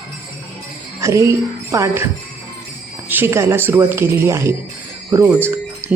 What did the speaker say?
हरिपाठ शिकायला सुरुवात केलेली आहे. रोज.